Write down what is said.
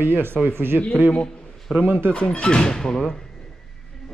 Ieși sau e fugit primul, rămân toți închiși acolo, da?